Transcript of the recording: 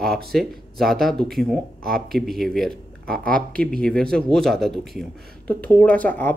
आपसे ज़्यादा दुखी हों, आपके बिहेवियर से वो ज़्यादा दुखी हों। तो थोड़ा सा आप।